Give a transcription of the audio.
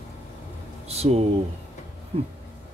So.